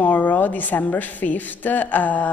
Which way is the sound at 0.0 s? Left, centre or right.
Left.